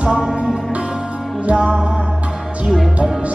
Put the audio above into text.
心，一朝。